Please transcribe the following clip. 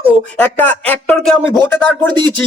একটা অ্যাক্টরকে আমি ভোটে দাঁড় করে দিয়েছি।